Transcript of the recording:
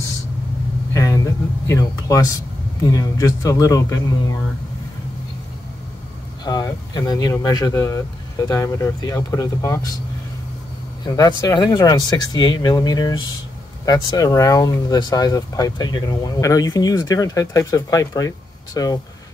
And, you know, plus, you know, just a little bit more. And then, you know, measure the diameter of the output of the box. And that's, I think it's around 68 millimeters. That's around the size of pipe that you're going to want. I know you can use different types of pipe, right? So